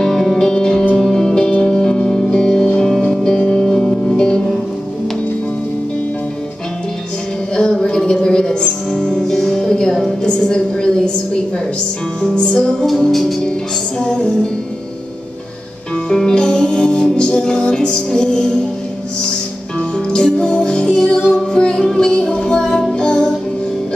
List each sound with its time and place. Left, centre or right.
0.0 s music: centre; by 2.8 s left
2.8 s music: centre
7.5 s music: centre
12.2 s music: centre
12.8 s music: centre
13.9 s music: centre
16.2 s music: centre
20.1 s music: centre